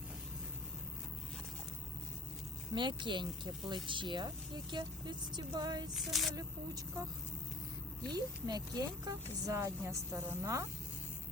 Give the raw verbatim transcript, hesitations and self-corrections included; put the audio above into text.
М'якеньке плече, яке відстібається на ліпучках, і м'якенька задня сторона.